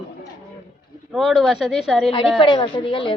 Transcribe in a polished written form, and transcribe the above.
Road வசதி சரியில்லை. அடிப்படை வசதிகள்.